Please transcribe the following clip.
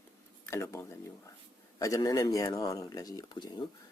အဲ့လိုပုံစံမျိုးပါ။အဲကျွန်တော်နည်းနည်းမြန်တော့လို့လက်ရှိအပူချိန်ကို